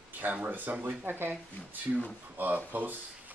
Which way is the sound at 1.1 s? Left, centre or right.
Right.